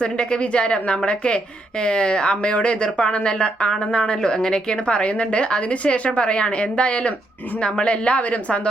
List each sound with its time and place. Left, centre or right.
0.0 s a woman's voice: left